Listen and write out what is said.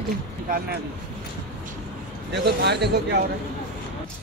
निकालना है अभी। देखो बाहर देखो क्या हो रहा है।